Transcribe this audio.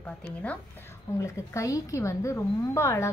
பார்த்தீங்கன்னா உங்களுக்கு கைக்கு வந்து ரொம்ப அழகாக.